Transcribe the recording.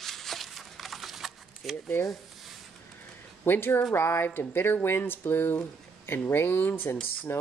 See it there? Winter arrived and bitter winds blew and rains and snow.